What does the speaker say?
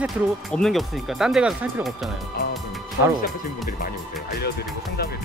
세트로 없는 게 없으니까 딴 데 가서 살 필요가 없잖아요. 아, 그럼 바로. 처음 시작하신 분들이 많이 오세요. 알려드리고 상담해드리고.